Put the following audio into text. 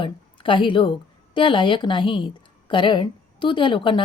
काही लोक त्या लायक नाहीत, कारण तू त्या लोकांना.